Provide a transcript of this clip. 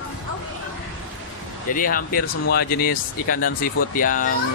Jadi hampir semua jenis ikan dan seafood yang